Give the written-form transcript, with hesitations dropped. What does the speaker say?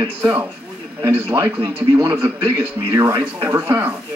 Itself, and is likely to be one of the biggest meteorites ever found.